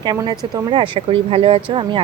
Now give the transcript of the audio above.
কেমন আছো তোমরা? আশা করি ভালো আছো। আমি।